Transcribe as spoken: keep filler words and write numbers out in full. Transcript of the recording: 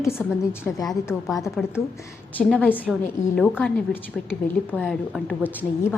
సంబంధించిన వ్యాధితో బాధపడుతూ చిన్న వయసులోనే ఈ లోకాన్ని విడిచిపెట్టి వెళ్ళిపోయాడు అంటూ వచ్చిన ఈ.